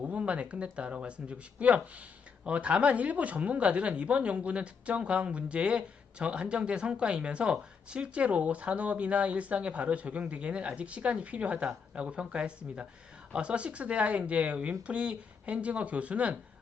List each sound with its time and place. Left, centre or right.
0.0 s speech: right